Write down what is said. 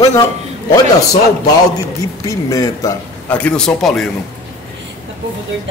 Pois não. Olha só o balde de pimenta aqui no São Paulino.